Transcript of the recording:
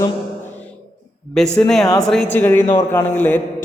ബസ്സിനെ ആശ്രയിച്ച് കഴിയുന്നവർക്കാണെങ്കിൽ.